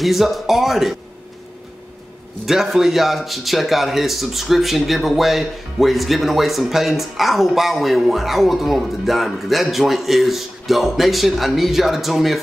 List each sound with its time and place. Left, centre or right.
0.0 s a man's voice: centre
2.4 s a man's voice: centre